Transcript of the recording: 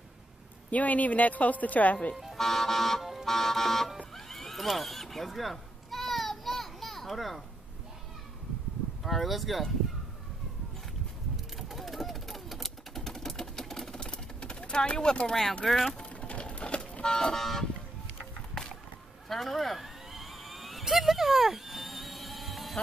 You ain't even that close to traffic. Come on, let's go. No, no, no. Hold on. All right, let's go. Turn your whip around, girl. Turn around. Look at her.